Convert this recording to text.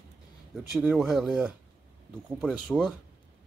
Eu tirei o relé do compressor.